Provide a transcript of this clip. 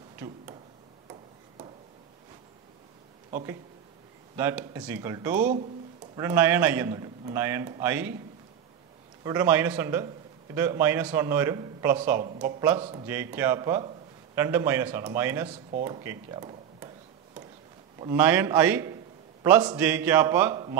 2. Okay, that is equal to ഇവിടെ 9i എന്ന് വരും. 9i, ഇവിടെ ഒരു മൈനസ് ഉണ്ട്, ഇത് -1 വരും, പ്ലസ് ആവും. അപ്പോൾ plus J cap, രണ്ടും മൈനസ് ആണ്, minus 4 k cap. 9i plus j cap.